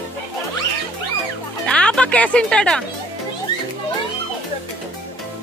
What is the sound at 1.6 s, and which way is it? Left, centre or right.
Music, centre.